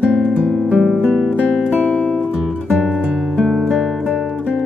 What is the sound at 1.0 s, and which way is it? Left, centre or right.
Music, centre.